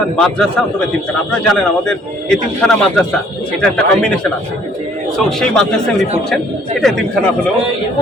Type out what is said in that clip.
মাদ্রাসা অথবা এতিমখানা, আপনারা জানেন আমাদের এতিমখানা মাদ্রাসা এটা একটা কম্বিনেশন আছে। সো সেই মাদ্রাসায় উনি পড়ছেন, এটা এতিমখানা হলেও।